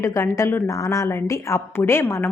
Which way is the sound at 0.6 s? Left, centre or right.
Left.